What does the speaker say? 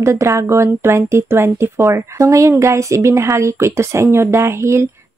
The Dragon 2024. So ngayon guys, ibinahagi ko ito sa inyo dahil